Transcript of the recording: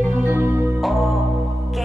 O.